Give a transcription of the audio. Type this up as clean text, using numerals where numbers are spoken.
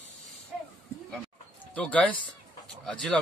To guys, aji la